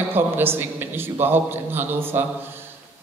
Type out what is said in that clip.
Kommen, deswegen bin ich überhaupt in Hannover.